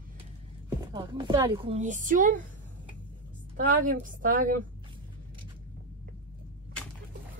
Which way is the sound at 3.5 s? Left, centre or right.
Right.